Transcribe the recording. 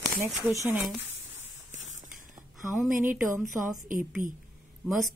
Next question है, how many terms of AP must